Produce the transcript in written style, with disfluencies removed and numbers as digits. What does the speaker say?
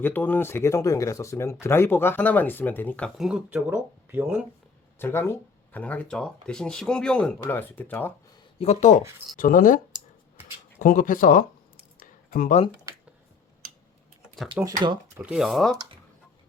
개 또는 3개 정도 연결해서 쓰면 드라이버가 하나만 있으면 되니까 궁극적으로 비용은 절감이 가능하겠죠. 대신 시공 비용은 올라갈 수 있겠죠. 이것도 전원을 공급해서 한번 작동시켜 볼게요.